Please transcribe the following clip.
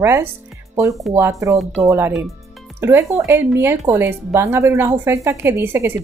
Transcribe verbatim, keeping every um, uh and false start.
R S por cuatro dólares. Luego el miércoles van a ver unas ofertas que dice que si